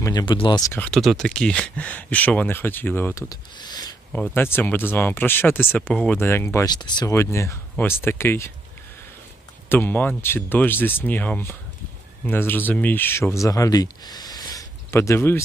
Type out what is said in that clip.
Мені, будь ласка, хто тут такі і що вони хотіли отут. От, на цьому буду з вами прощатися. Погода, як бачите, сьогодні ось такий туман чи дощ зі снігом. Не зрозумій, що взагалі. Подивився.